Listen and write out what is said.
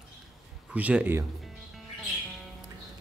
فجائية.